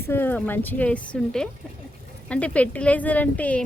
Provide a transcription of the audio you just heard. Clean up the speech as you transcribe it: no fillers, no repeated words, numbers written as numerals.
మంచిగా ఇస్తుంటే, అంటే ఫెర్టిలైజర్ అంటే.